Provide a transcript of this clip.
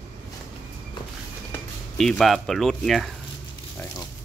i3 Plus nha. Đây, hộp.